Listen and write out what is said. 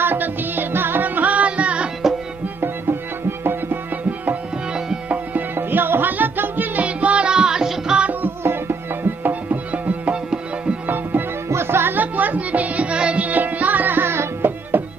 ته تېر دارم حاله. یو هلک او نجلۍ دواړه عاشقان وو، اوس هلک وزني دی نجلۍ پلاره.